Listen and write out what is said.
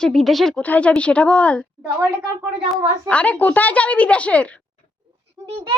বিদেশের কোথায় যাবি সেটা বল। ডবল ডেকার করে যাবো বাসে। আরে কোথায় যাবি বিদেশের? বিদেশ।